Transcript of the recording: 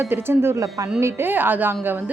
திருச்செந்தூரில் பண்ணிவிட்டு அது அங்கே வந்து.